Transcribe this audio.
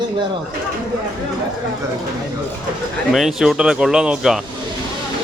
Main ഷൂട്ടറെ കൊള്ളാൻ നോക്കുക.